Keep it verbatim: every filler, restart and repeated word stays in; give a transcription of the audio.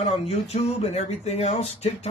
On YouTube and everything else, TikTok.